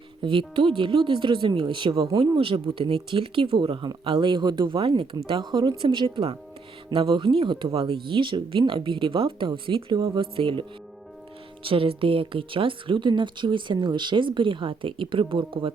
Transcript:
Відтоді люди зрозуміли, що вогонь може бути не тільки ворогом, але й годувальником та охоронцем житла. На вогні готували їжу, він обігрівав та освітлював оселю. Через деякий час люди навчилися не лише зберігати і приборкувати.